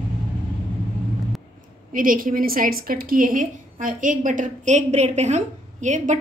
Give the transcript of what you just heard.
ये देखिए मैंने साइड्स कट किए हैं और एक ब्रेड पे हम ये बटर।